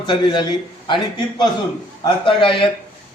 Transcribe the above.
झाली आणि तिथपासून आजतागायत.